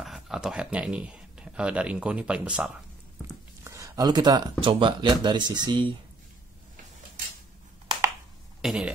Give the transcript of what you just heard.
Atau headnya ini dari Ingco ini paling besar. Lalu kita coba lihat dari sisi ini.